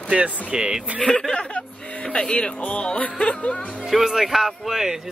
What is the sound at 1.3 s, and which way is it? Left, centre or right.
Music, left.